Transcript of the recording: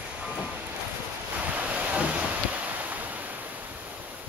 (no speech)